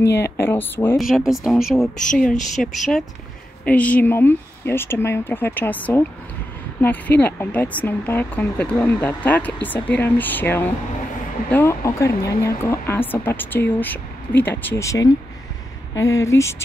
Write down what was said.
Nie rosły, żeby zdążyły przyjąć się przed zimą. Jeszcze mają trochę czasu. Na chwilę obecną balkon wygląda tak i zabieram się do ogarniania go, a zobaczcie, już widać jesień. Liście.